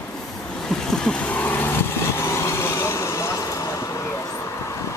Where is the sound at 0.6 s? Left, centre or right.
Centre.